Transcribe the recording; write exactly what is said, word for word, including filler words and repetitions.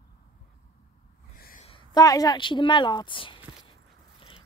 That is actually the Mallards.